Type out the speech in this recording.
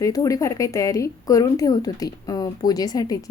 तरी थोडीफार काही तयारी करून ठेवत होती पूजेसाठीची.